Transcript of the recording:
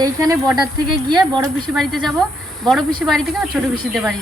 এইখানে বর্ডার থেকে গিয়ে বড় পিসি বাড়িতে যাব, বড় পিসি বাড়ি থেকে আবার ছোট পিসিদের বাড়ি।